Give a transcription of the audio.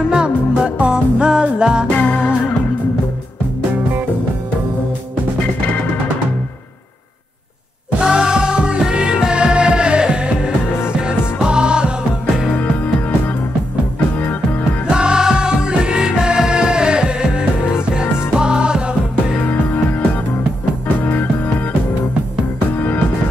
Number on the line.